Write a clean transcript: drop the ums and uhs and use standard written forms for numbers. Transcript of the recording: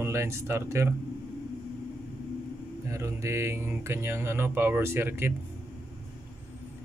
Online starter. Meron ding kanyang power circuit.